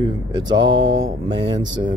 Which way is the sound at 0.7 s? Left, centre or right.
Right.